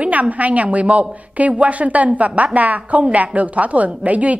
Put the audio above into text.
Năm 2011, khi Washington và Baghdad không đạt được thỏa thuận để duy